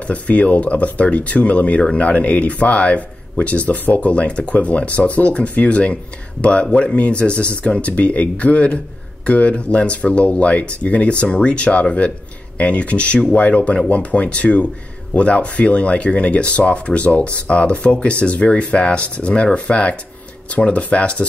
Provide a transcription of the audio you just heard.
Of field of a 32 millimeter, not an 85, which is the focal length equivalent. So it's a little confusing, but what it means is this is going to be a good lens for low light. You're going to get some reach out of it, and you can shoot wide open at 1.2 without feeling like you're going to get soft results. The focus is very fast. As a matter of fact, it's one of the fastest